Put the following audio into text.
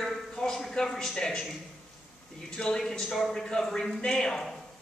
Cost recovery statute, the utility can start recovering now.